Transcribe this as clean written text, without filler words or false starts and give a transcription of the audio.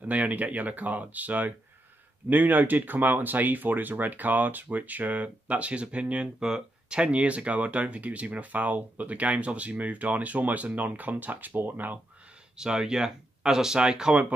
And they only get yellow cards. So Nuno did come out and say he thought it was a red card, which that's his opinion. But 10 years ago, I don't think it was even a foul. But the game's obviously moved on. It's almost a non-contact sport now. So yeah, as I say, comment